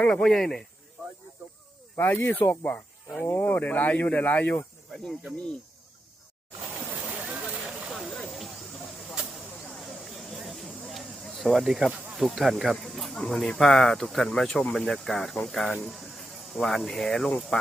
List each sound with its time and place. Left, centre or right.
0.0 s speech: centre
2.0 s speech: left
6.7 s a sound: centre
7.9 s hiss: centre
9.7 s a sound: centre
12.1 s speech: centre